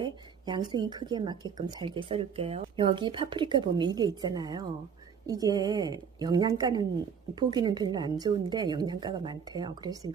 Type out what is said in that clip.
양송이 크기에 맞게끔 잘게 썰을게요. 여기 파프리카 보면 이게 있잖아요. 이게 영양가는 보기는 별로 안 좋은데 영양가가 많대요. 그래서.